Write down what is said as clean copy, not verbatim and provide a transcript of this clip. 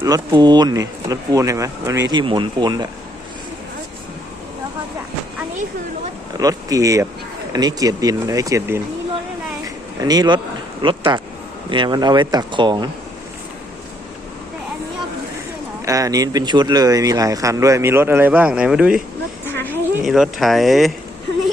รถปูนนี่รถปูนเห็นไหมมันมีที่หมุนปูนด้วย แล้วเขาจะอันนี้คือรถ รถเกียรอันนี้เกียรดินไอ้เกียรดิน อันนี้รถอะไร อันนี้รถตักเนี่ยมันเอาไว้ตักของ แต่อันนี้เอาเป็นชุดเลยเหรอ อันนี้เป็นชุดเลยมีหลายคันด้วยมีรถอะไรบ้างไหนมาดูดิ รถไถ มีรถไถ